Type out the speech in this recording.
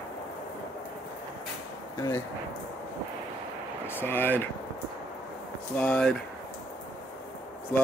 Okay. Side, slide.